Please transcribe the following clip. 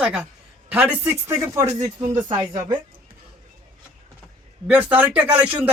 টাকা, 36 থেকে 46 পর্যন্ত সাইজ হবে। বেশ, আরেকটা কালেকশন।